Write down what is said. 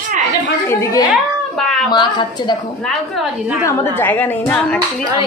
এদিকে মা খাচ্ছে দেখো, কিন্তু আমাদের জায়গা নেই না অ্যাকচুয়ালি।